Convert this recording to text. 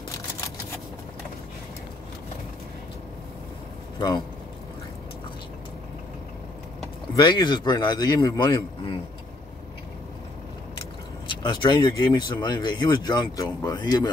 So Vegas is pretty nice. They gave me money. A stranger gave me some money. He was drunk though, but he gave me.